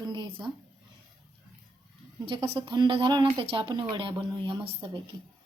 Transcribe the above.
घ्यायचं, म्हणजे कसं थंड झालं ना त्याच्या आपण वड्या बनवूया मस्तपैकी.